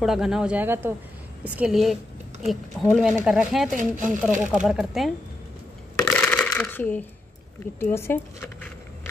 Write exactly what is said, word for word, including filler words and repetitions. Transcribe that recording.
थोड़ा घना हो जाएगा, तो इसके लिए एक होल मैंने कर रखे हैं, तो इन कंकरों को कवर करते हैं कुछ ये गिट्टियों से।